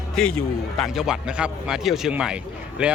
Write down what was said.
ที่อยู่ต่างจังหวัดนะครับ มาเที่ยวเชียงใหม่แล้ว